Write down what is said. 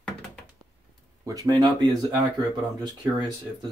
Which may not be as accurate, but I'm just curious if the